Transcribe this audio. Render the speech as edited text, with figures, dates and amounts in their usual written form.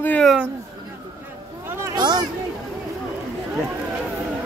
Alıyorsun. Al.